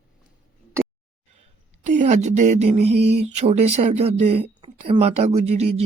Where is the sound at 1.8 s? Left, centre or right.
Right.